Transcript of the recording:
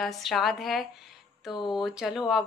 श्राद्ध है। तो चलो अब।